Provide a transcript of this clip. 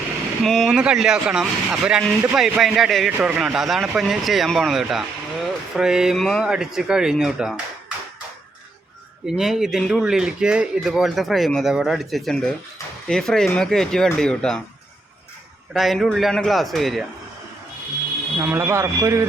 3 കള്ളിയാക്കണം. അപ്പോൾ 2 പൈപ്പ് അതിന്റെ ഇടയിൽ ഇട്ട് കൊടുക്കണം കേട്ടോ. അതാണ് ഇപ്പം ഇനി ചെയ്യാൻ പോണത് കേട്ടോ. ഫ്രെയിം അടിച്ച് കഴിഞ്ഞു കേട്ടോ. ഇനി ഇതിന്റെ ഉള്ളിലേക്ക് ഇതുപോലത്തെ ഫ്രെയിം ഇതവിടെ അടിച്ച് വെച്ചിട്ടുണ്ട്. ഈ ഫ്രെയിം കയറ്റി വെൽഡ് ചെയ്യും കേട്ടോ. എന്നിട്ട് അതിന്റെ ഉള്ളിലാണ് ഗ്ലാസ് വരിക. നമ്മളെ വർക്കൊരു.